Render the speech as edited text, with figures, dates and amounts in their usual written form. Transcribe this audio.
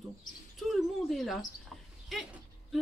Tout le monde est là. Et